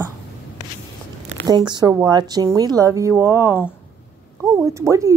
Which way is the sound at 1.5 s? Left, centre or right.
Centre.